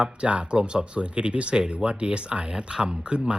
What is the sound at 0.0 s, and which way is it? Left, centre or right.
Speech, right.